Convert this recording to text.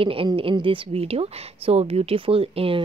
In this video, so beautiful.